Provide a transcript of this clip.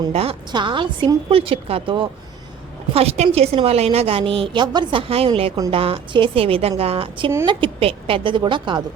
చాలా simple చిట్కాతో first time చేసిన వాళ్ళైనా కానీ ఎవ్వరి సహాయం లేకుండా చేసే విధంగా చిన్న టిప్పే, పెద్దది కూడా కాదు.